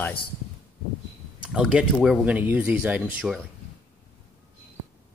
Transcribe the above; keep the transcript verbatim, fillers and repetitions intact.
I'll get to where we're gonna use these items shortly.